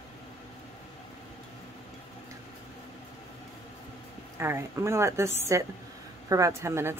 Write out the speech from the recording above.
All right, I'm gonna let this sit for about 10 minutes.